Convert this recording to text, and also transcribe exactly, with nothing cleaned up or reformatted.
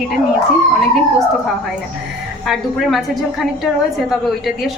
এটা নিয়েছি, অনেকদিন পোস্ত খাওয়া হয় না। আর দুপুরের মাছের ঝোল খানিকটা রয়েছে, তবে ওইটা দিয়ে।